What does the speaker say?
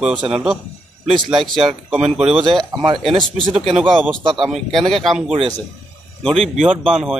কৰিব চেনেলটো, please like, share, comment কৰিব যে আমাৰ NHPCটো কেনেকুৱা অৱস্থাত আমি কেনেকৈ কাম কৰি আছে। নদী বৃহৎ বান হয়।